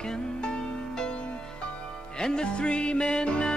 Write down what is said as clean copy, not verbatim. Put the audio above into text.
And the three men.